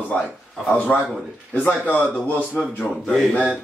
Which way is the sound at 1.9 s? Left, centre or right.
Left.